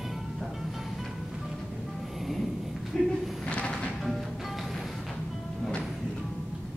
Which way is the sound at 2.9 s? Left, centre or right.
Centre.